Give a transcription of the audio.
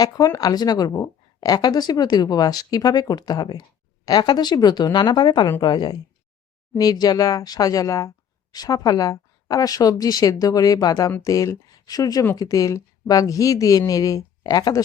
এখন আলোচনা করব একাদশী ব্রতের উপবাস কিভাবে করতে হবে। একাদশী ব্রত নানাভাবে পালন করা যায়। নির্জলা, সজলা, সফলা, আবার সবজি সেদ্ধ করে বাদাম তেল, সূর্যমুখী তেল বা ঘি দিয়ে নেড়ে একাদশী।